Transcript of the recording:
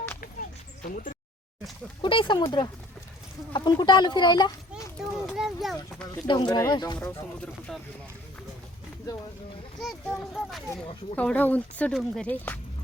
कुठे आहे समुद्र? आपण कुठं आलो फिरायला? डोंगरावर. डोंगरावर समुद्र कुठं आला? एवढा उंच डोंगर आहे.